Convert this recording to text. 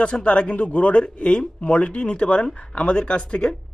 আছেন তারা কিন্তু গ্রোডের এই মডেলটি নিতে পারেন আমাদের কাছ থেকে।